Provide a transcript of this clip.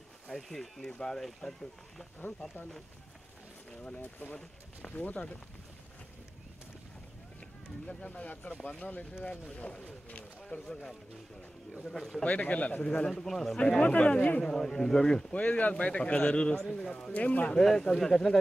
అయితే నీ బాధ తట్టు. పోతాడు. ఎందుకంటే అక్కడ బంధం లెక్క కాదు, బయటకు వెళ్ళాలి. పోయేది కాదు, బయటకు.